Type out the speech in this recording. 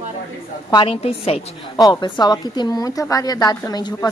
47. Ó, pessoal, aqui tem muita variedade também de roupa.